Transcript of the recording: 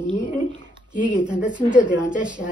ཡིན། ཨ་ནི་དེ་གི་ད་ལྟ་ཚོན་མདོག་དེ་རང་འཇགས་བཞག།